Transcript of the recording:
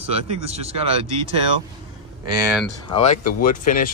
So I think this just got a detail, and I like the wood finish.